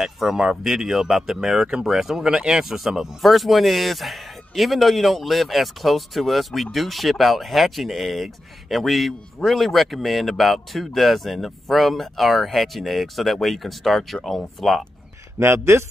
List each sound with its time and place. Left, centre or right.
0.0 s speech: centre
15.3 s a man's voice: right